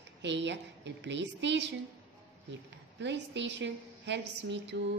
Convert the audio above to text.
هي ال PlayStation. يبقى PlayStation helps me to.